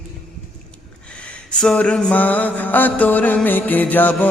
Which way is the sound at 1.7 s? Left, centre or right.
Left.